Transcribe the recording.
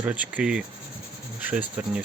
Рачки шестерні.